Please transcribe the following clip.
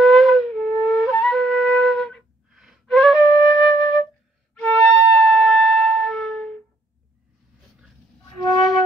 (no speech)